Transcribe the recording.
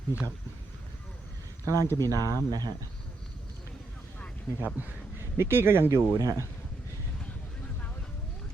นี่ครับ ข้างล่างจะมีน้ำนะฮะ นี่ครับ นิกกี้ก็ยังอยู่นะฮะ